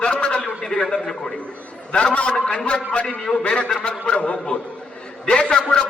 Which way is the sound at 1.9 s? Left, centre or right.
Left.